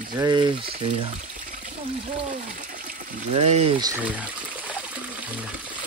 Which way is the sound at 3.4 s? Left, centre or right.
Right.